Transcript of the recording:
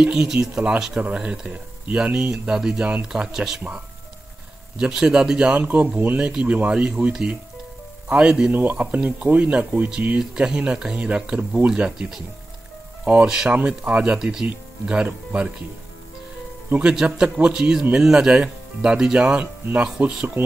एक ही चीज़ तलाश कर रहे थे, यानी दादी जान का चश्मा। जब से दादी जान को भूलने की बीमारी हुई थी, आए दिन वो अपनी कोई ना कोई चीज़ कहीं ना कहीं रखकर भूल जाती थी और शामित आ जाती थी घर भर की, क्योंकि जब तक वो चीज़ मिल ना जाए दादी जान ना खुद सुकून।